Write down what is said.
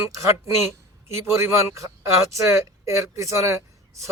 খাটনি, কি পরিমাণ হচ্ছে এর পিছনে।